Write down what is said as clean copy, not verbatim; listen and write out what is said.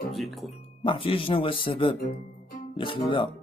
زيد قول. ما عرفتيش شنو هو السبب اللي خلى.